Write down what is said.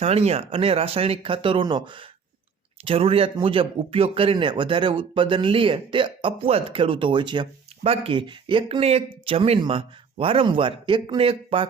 ધાણિયા અને રાસાયણિક ખાતરોનો જરૂરિયાત મુજબ ઉપયોગ કરીને વધારે ઉત્પાદન લે તે અપવાદ ખેડૂતો હોય છે. બાકી એકને એક જમીનમાં વારંવાર એકને એક પાક.